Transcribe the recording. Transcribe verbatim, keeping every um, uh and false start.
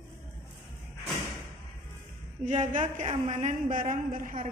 Jaga keamanan barang berharga.